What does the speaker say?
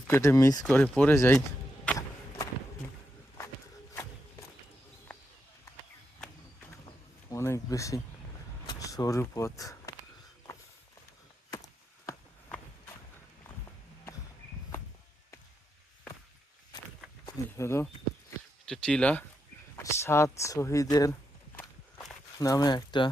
কেটে মিস করে পড়ে যাই। অনেক বেশি সরু পথ। এই হলো একটা টিলা, সাত শহীদের নামে একটা।